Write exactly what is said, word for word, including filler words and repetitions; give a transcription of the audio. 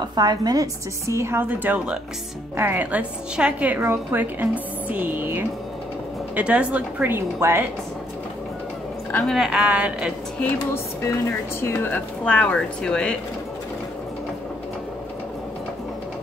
Five minutes to see how the dough looks. All right, let's check it real quick and see. It does look pretty wet. So I'm gonna add a tablespoon or two of flour to it.